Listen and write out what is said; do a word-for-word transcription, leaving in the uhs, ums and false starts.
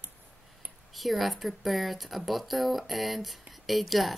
Here I've prepared a bottle and a glass.